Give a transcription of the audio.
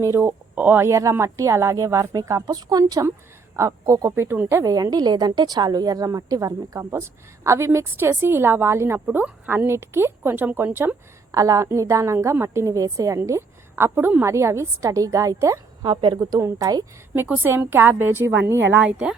మీరు ఎర్ర మట్టి అలాగే వర్మి కాంపోస్ట్ కొంచెం కోకోపీట్ ఉంటే వేయండి, లేదంటే చాలు ఎర్ర మట్టి వర్మి కాంపోస్ట్. అవి మిక్స్ చేసి ఇలా వాలినప్పుడు అన్నిటికీ కొంచెం కొంచెం అలా నిదానంగా మట్టిని వేసేయండి. అప్పుడు మరి అవి స్టడీగా అయితే పెరుగుతూ ఉంటాయి. మీకు సేమ్ క్యాబేజ్ ఇవన్నీ ఎలా అయితే